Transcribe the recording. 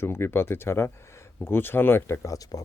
চুমকি পাতি ছাড়া গুছানো একটা কাজ পাবেন।